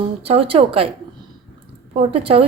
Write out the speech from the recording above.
சவுச்சவுக்காய் போட்டு.